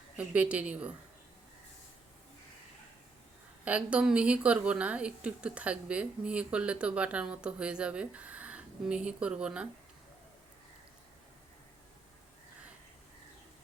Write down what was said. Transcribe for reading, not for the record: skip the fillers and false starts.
বেটে নিব। একদম মিহি করব না, একটু একটু থাকবে। মিহি করলে তো বাটার মতো হয়ে যাবে, মিহি করব না।